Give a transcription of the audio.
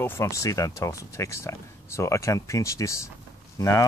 From seed and also takes time. So I can pinch this now.